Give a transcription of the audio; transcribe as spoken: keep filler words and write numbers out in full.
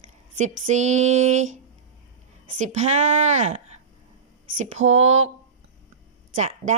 สิบสี่ สิบห้า สิบหก จะได้